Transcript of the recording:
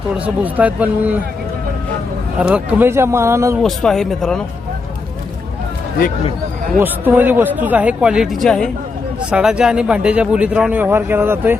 थोडंसं बुजतायत, पण रकमेच्या मानानंच वस्तू आहे मित्रांनो. एक मिनिट. वस्तू म्हणजे वस्तूच आहे, क्वालिटीची आहे. सडाच्या आणि भांड्याच्या बोलीत राहून व्यवहार केला जातोय.